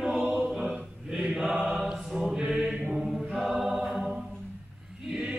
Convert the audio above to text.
Autre, les gars sont des bons gens.